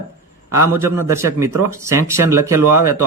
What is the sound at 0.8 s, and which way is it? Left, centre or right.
Speech, centre.